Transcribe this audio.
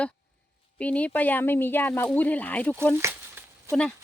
ปีนี้ป้ายาไม่มีญาติมาอู้ได้หลายทุกคน คุณนะ